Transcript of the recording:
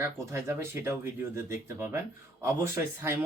কোথায় যাবে সেটাও ভিডিওতে দেখতে পাবেন। অবশ্যই। সাইমন।